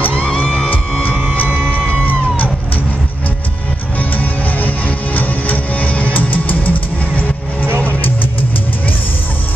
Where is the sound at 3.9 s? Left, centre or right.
Left.